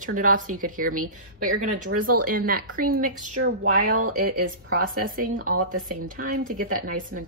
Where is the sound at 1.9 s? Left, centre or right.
Right.